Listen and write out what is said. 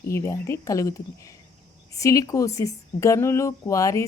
ఈ వ్యాధి కలుగుతుంది. సిలికోసిస్ గనులు, క్వారీ.